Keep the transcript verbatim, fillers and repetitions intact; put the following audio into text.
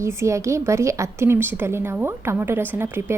ಈಸಿಯಾಗಿ ಬರೀ ಹತ್ತು ನಿಮಿಷದಲ್ಲಿ ನಾವು ಟೊಮೊಟೊ ರಸನ ಪ್ರಿಪೇರ್.